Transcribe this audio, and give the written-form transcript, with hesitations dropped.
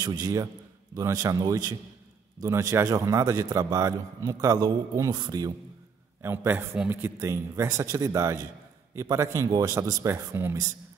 O dia, durante a noite, durante a jornada de trabalho, no calor ou no frio. É um perfume que tem versatilidade e para quem gosta dos perfumes